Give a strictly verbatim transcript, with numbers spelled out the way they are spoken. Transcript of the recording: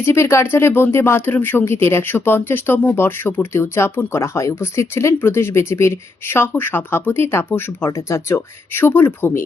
বিজেপির কার্যালয়ে বন্দে মাতরম সঙ্গীতের একশো পঞ্চাশতম বর্ষপূর্তি উদযাপন করা হয়। উপস্থিত ছিলেন প্রদেশ বিজেপির সহ সভাপতি তাপস ভট্টাচার্য, সুবল ভৌমিক।